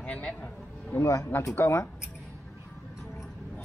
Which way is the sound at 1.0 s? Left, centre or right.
Left.